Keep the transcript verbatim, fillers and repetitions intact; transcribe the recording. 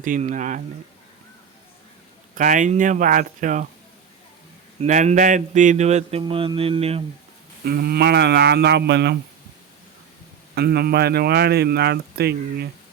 നാല്. കഴിഞ്ഞ വർഷം രണ്ടായിരത്തി ഇരുപത്തി മൂന്നില് നമ്മളെ നാദാപുരം എന്ന പരിപാടി നടത്തി.